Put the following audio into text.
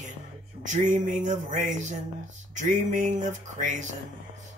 Dreaming of raisins, dreaming of craisins.